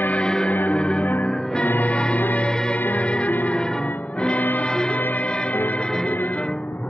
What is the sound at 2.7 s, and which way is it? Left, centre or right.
Music, left.